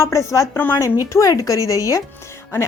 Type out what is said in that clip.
આપણે સ્વાદ પ્રમાણે મીઠું એડ કરી દઈએ અને.